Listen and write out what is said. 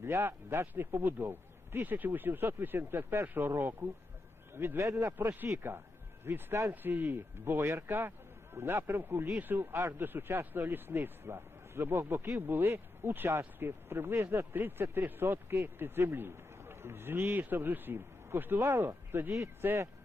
Для дачних побудов. 1881 року відведена просіка від станції Боярка у напрямку лісу аж до сучасного лісництва. З обох боків були участки, приблизно 33 сотки землі, з лісом, з усім. Коштувало тоді це.